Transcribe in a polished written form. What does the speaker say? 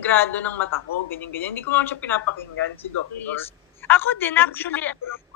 Grado ng mata ko, ganyan-ganyan. Hindi ko naman siya pinapakinggan, si doctor. Yes. Ako din actually.